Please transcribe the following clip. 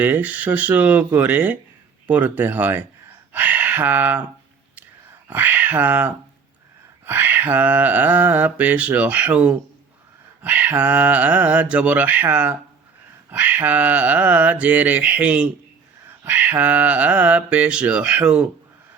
শোষ করে পড়তে হয়। হা হা হা পেশ হু, হা জবর হা, হা জের হি, হা পেশ হু।